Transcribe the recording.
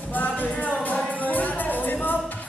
Và tiếp theo, người hip hop.